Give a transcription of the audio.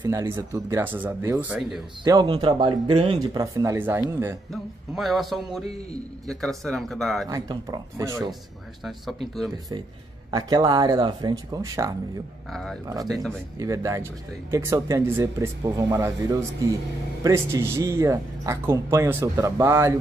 Finaliza tudo, graças a Deus. Fé em Deus. Tem algum trabalho grande para finalizar ainda? Não, o maior é só o muro e aquela cerâmica da área. Ah, então pronto, fechou. É esse. O restante é só pintura mesmo. Perfeito. Aquela área da frente com charme, viu? Ah, eu gostei também. De verdade. Gostei. O que que o senhor tem a dizer para esse povão maravilhoso que prestigia, acompanha o seu trabalho?